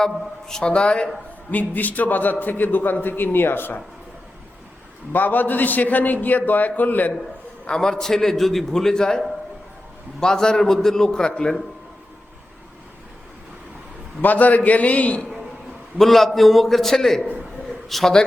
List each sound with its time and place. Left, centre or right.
0.0 s a man's voice: centre
1.5 s a man's voice: left
5.1 s a man's voice: left
7.7 s a man's voice: centre
14.2 s a man's voice: left
16.0 s a man's voice: centre